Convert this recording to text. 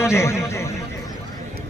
جی۔